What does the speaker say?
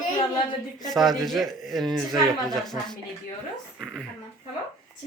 Kurallarına dikkat Sadece edelim. elinizle yapacaksınız. Çıkarmadan tahmin ediyoruz. Tamam. Tamam.